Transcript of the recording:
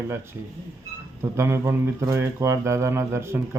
છીએ. તો તમે પણ મિત્રો એકવાર દાદાના દર્શન.